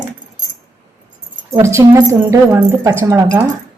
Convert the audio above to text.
ஒரு சின்ன துண்டு வந்து பச்சை மிளகா.